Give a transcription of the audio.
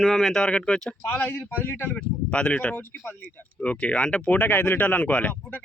Minimum ఎంతవరకు పెట్టుకోవచ్చు? పాలు 5, 10 లీటర్లు పెట్టుకో. 10 లీటర్లు. రోజుకి 10 లీటర్లు. ఓకే, అంటే పూటకి 5 లీటర్లు అనుకోవాలి. పూటకి.